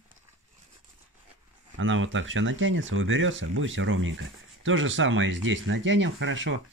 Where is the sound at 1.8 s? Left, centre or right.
Right.